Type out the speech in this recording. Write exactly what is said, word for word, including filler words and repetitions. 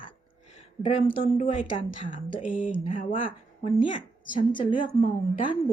เริ่มต้นด้วยการถามตัวเองนะคะว่าวันเนี้ยฉันจะเลือกมองด้านบ